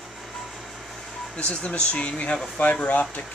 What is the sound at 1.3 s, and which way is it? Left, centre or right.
Speech, left.